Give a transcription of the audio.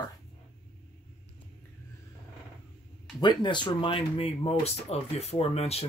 Witness remind me most of the aforementioned.